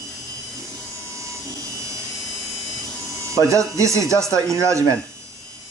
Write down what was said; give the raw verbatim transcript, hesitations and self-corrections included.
But just, this is just an enlargement.